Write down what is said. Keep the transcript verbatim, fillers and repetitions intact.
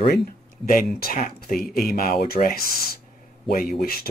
In, then tap the email address where you wish to.